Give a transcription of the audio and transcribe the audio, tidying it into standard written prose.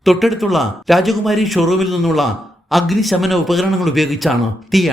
തൊട്ടടുത്തുള്ള രാജകുമാരി ഷോറൂമിൽ നിന്നുള്ള അഗ്നിശമന ഉപകരണങ്ങൾ ഉപയോഗിച്ചാണ് തീ.